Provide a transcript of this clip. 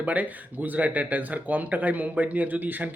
পারে গুজরাট টাইটান্স। আর কম টাকায় মুম্বাই ইন্ডিয়ান্স যদি ঈশান